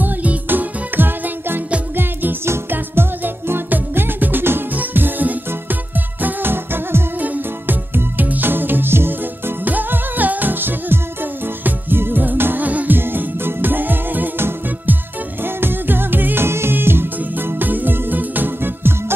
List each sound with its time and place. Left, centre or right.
0.0 s music: right
0.5 s music: right
2.7 s music: right
9.7 s music: right
16.4 s music: right